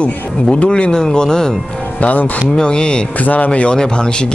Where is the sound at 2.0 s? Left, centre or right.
Left.